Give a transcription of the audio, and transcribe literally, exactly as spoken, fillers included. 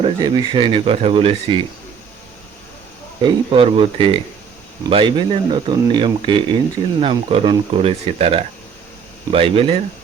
যে বিষয় নিয়ে কথা বলেছি, এই পর্বতে বাইবেলের নতুন নিয়মকে ইঞ্জিল নামকরণ করেছে তারা। বাইবেলের।